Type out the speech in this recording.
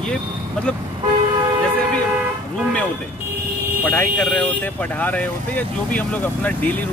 ये मतलब जैसे अभी रूम में होते, पढ़ाई कर रहे होते, पढ़ा रहे होते, या जो भी हम लोग अपना डेली।